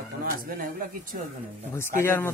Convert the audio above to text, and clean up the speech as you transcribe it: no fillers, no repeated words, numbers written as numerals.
কোনো আসবে না, এগুলা কিচ্ছু আসবে না। ভুসকে যাওয়ার মতো।